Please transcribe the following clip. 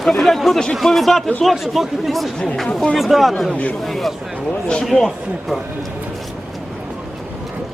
Блядь, будеш відповідати доти, доки ти будеш відповідати. Чмо, сука.